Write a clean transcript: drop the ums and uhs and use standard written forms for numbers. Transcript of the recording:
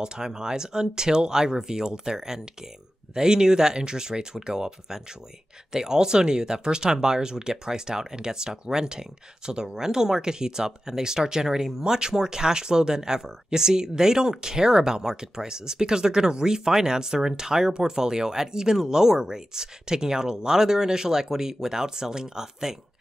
All-time highs until I revealed their endgame. They knew that interest rates would go up eventually. They also knew that first-time buyers would get priced out and get stuck renting, so the rental market heats up and they start generating much more cash flow than ever. You see, they don't care about market prices because they're going to refinance their entire portfolio at even lower rates, taking out a lot of their initial equity without selling a thing.